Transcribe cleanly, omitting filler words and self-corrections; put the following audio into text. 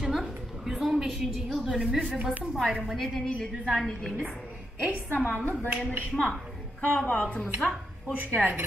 115. Yıl dönümü ve basın bayramı nedeniyle düzenlediğimiz eş zamanlı dayanışma kahvaltımıza hoş geldiniz.